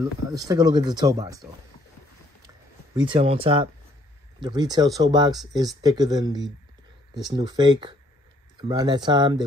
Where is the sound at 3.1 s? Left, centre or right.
Centre.